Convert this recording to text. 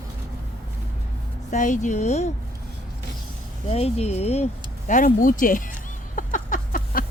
사이즈. 나는 못 재.